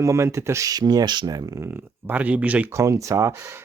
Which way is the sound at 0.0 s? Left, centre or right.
Right.